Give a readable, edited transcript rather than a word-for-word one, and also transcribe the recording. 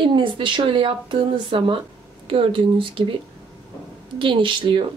Elinizde şöyle yaptığınız zaman gördüğünüz gibi genişliyor.